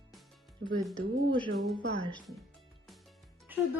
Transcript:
Ви дуже уважні. Чудово!